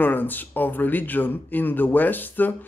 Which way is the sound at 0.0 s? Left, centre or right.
Left.